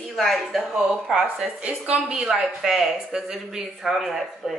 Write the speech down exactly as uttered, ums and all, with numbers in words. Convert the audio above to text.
See, like the whole process. It's gonna be like fast because it'll be time lapse, but.